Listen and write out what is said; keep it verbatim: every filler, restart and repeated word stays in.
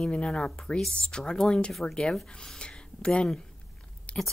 Even in our priests struggling to forgive, then it's